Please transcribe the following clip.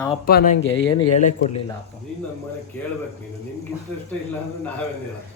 ಅಪ್ಪ ನಂಗೆ ಏನು ಹೇಳೇ ಕೊಡ್ಲಿಲ್ಲ ಅಪ್ಪ. ನೀನು ನಮ್ಮ ಮನೆ ಕೇಳ್ಬೇಕು ನೀನು, ನಿನ್ಗೆ ಇಂಟ್ರೆಸ್ಟೇ ಇಲ್ಲ ಅಂದ್ರೆ ನಾವೇನಿಲ್ಲ.